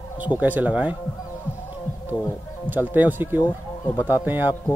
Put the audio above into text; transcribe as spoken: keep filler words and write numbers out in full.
उसको कैसे लगाएं। तो चलते हैं उसी की ओर और बताते हैं आपको।